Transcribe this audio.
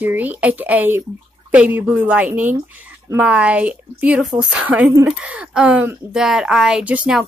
Fury, aka Baby Blue Lightning, my beautiful son, that I just now